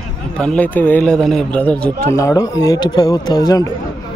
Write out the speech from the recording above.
పనులు అయితే వేయలేదని బ్రదర్ చెప్తున్నాడు. 85,000.